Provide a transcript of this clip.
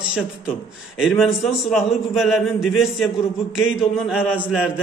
Atəşə tutub. Ermənistan Silahlı Qüvvələrinin diversiya qrupu qeyd olunan ərazilərdə.